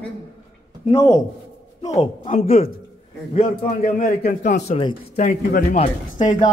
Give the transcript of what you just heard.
No, no, I'm good. We are calling the American consulate. Thank you very much. Stay down.